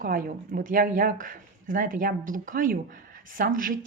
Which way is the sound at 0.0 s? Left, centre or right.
Right.